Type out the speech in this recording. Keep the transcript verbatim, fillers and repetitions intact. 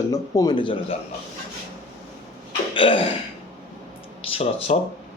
জন্য, মুমিনের জন্য জান্নাত। সূরা সফ।